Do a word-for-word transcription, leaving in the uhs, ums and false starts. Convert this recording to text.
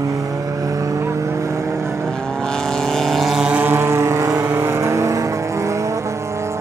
(no speech)